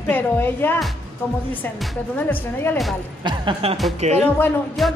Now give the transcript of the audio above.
Pero ella, como dicen, perdón la expresión, ella le vale. Okay. Pero bueno, yo